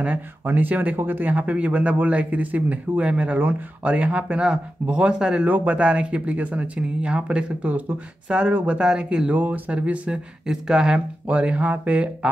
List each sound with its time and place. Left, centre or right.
0.5 s speech: right
5.4 s speech: right
7.6 s speech: right
8.3 s speech: right
9.3 s speech: right
10.1 s speech: centre
11.2 s speech: right